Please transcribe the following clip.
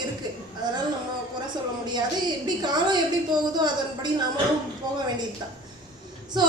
இருக்குது. அதனால் நம்ம குறை சொல்ல முடியாது. எப்படி காலம் எப்படி போகுதோ அதன்படி நாமளும் போக வேண்டியது தான். ஸோ.